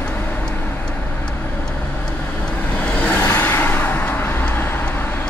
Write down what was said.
(no speech)